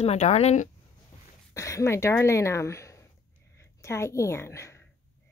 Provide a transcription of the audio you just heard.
My darling, tie in.